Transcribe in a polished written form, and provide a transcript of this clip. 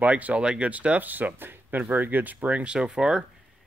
Bikes, all that good stuff. So it's been a very good spring so far.